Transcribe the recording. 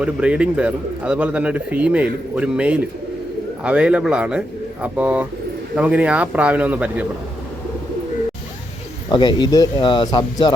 ഒരു ബ്രീഡിംഗ് പെയറും അതുപോലെ തന്നെ ഒരു ഫീമെയിലും ഒരു മെയിലും അവൈലബിൾ ആണ്. അപ്പോൾ നമുക്കിനി ആ പ്രാവിനെ ഒന്ന് പരിചയപ്പെടാം. ഓക്കെ, ഇത് സബ്ജ.